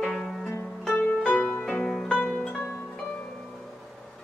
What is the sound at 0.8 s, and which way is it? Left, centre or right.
Music, left.